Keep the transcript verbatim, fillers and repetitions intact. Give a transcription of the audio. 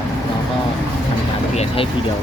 เราก็ทำการเปลี่ยนให้ทีเดียว